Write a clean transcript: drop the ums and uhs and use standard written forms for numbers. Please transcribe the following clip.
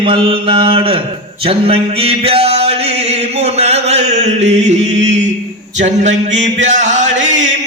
ಮಲ್ನಾಡ, ಚನ್ನಂಗಿ ಬ್ಯಾಳಿ ಮುನವಳ್ಳಿ, ಚನ್ನಂಗಿ ಬ್ಯಾಳಿ.